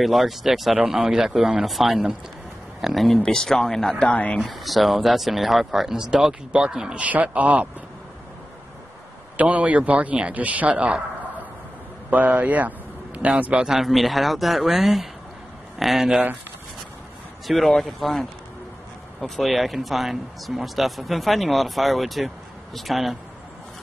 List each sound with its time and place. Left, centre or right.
0.0 s speech: centre
3.2 s speech: centre
4.0 s speech: left
4.4 s speech: centre; by 7.6 s right
9.4 s a man's voice: right
12.1 s a man's voice: right
13.7 s speech: centre
17.5 s speech: centre
19.2 s speech: centre